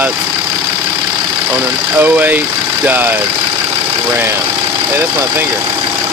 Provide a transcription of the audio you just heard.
On an 08 Dodge Ram. Hey, that's my finger.